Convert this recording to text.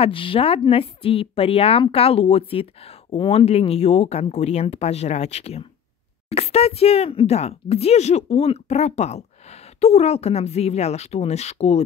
От жадности прям колотит. Он для нее конкурент по жрачке. Кстати, да, где же он пропал? То Уралка нам заявляла, что он из школы.